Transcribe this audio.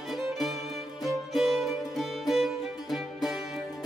(no speech)